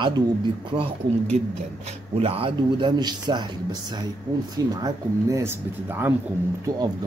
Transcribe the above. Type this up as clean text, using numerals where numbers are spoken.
عدو بيكرهكم جدا، والعدو ده مش سهل، بس هيكون في معاكم ناس بتدعمكم وبتقف.